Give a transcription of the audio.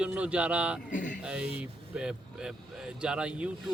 জন্য যারা ইউটিউব।